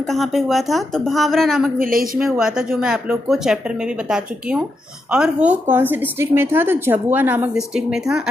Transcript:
कहाँ पे हुआ था? तो भावरा नामक विलेज में हुआ था, जो मैं आप लोग को चैप्टर में भी बता चुकी हूँ। और वो कौन से डिस्ट्रिक्ट में था? तो झबुआ नामक डिस्ट्रिक्ट में था।